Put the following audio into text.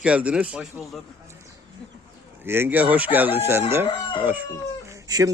Geldiniz. Hoş bulduk. Yenge hoş geldin sen de. Hoş bulduk. Şimdi.